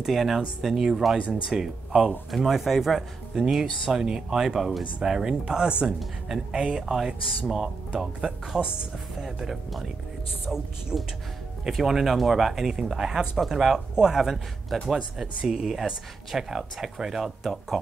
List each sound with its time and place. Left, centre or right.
0.0 s speech: centre
5.4 s speech: right
6.2 s speech: centre
9.2 s speech: centre
12.9 s speech: centre
15.1 s speech: centre